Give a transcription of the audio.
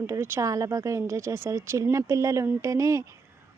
చాలా బాగా ఎంజాయ్ చేస్తారు. చిన్న పిల్లలు ఉంటేనే.